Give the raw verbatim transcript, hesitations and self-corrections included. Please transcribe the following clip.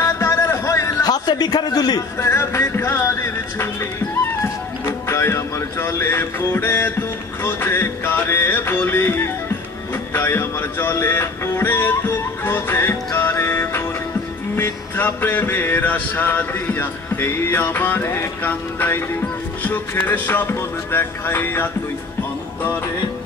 হাতে ভিখারি ঝুলি, ভিখারির ঝুলি। বুকটাই আমার জলে পড়ে দুঃখ যে কারে বলি, বুকটাই আমার জলে পড়ে দুঃখ যে কারে বলি। মিথ্যা প্রেমের আশা দিয়া এই আমারে কান্দাইলি, সুখের স্বপ্ন দেখাইয়া তুই অন্তরে।